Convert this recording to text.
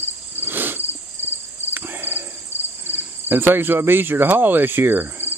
And things going to be easier to haul this year.